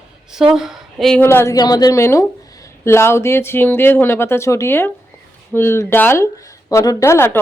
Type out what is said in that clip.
So এই হলো আজকে আমাদের মেনু, লাউ দিয়ে ছিম দিয়ে ধনেপাতা ছড়িয়ে ডাল, মটর ডাল আর।